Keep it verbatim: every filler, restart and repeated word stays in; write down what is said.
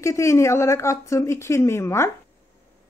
Kete iğneyi alarak attığım iki ilmeğim var.